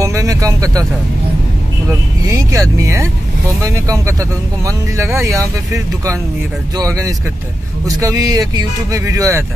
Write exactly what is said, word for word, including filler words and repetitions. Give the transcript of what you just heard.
बॉम्बे में काम करता था, मतलब यहीं के आदमी है, बॉम्बे में काम करता था, उनको मन नहीं लगा यहाँ पे, फिर दुकान ये कर, जो ऑर्गेनाइज करता है उसका भी एक यूट्यूब में वीडियो आया था।